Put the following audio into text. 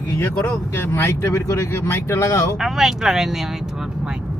ইয়ে করো, মাইকটা বের করে মাইকটা লাগাও। মাইক লাগাইনি আমি তোমার মাইক।